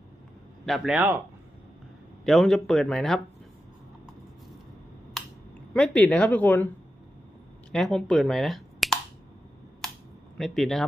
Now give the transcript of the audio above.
ดับแล้ว เดี๋ยวผมจะเปิดใหม่นะครับ ไม่ติดนะครับทุกคน นะผมเปิดใหม่นะ ไม่ติดนะครับ